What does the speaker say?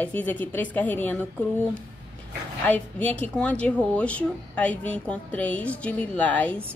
Aí fiz aqui 3 carreirinhas no cru. Aí vim aqui com uma de roxo, aí vim com 3 de lilás.